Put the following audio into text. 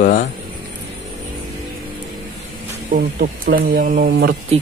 Untuk plank yang nomor